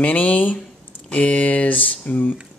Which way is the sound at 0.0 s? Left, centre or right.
Left.